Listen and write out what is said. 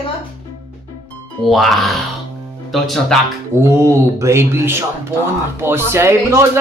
Wow, točno tak. Baby šampon, posebno za.